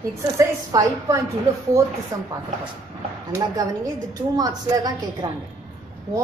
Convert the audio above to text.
Exercise 5.2ல fourth some பார்க்க போகிறோம். நல்லா கவனிங்க, இது 2 மார்க்ஸில் தான் கேட்குறாங்க.